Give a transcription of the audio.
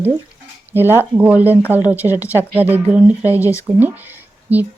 ఇలా golden colour వచ్చేటట్టు చక్కగా దగ్గరుండి ఫ్రై చేసుకుని ఈ.